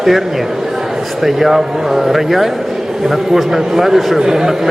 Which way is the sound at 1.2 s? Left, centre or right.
Centre.